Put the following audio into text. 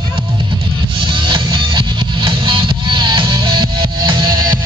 (no speech)